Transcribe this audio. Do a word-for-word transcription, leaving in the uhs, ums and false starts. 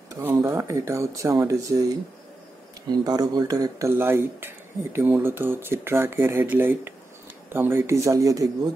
তো আমরা এটা হচ্ছে আমাদের যেই বারো ভোল্টের একটা লাইট, এটি মূলত হচ্ছে ট্রাকের হেডলাইট। তো আমরা এটি জ্বালিয়ে দেখব।